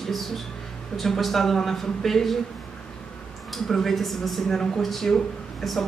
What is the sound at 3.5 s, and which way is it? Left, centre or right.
Speech, centre.